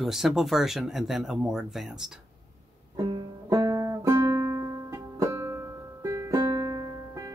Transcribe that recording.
Do a simple version and then a more advanced.